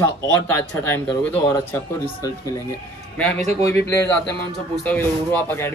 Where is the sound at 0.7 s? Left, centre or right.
Centre.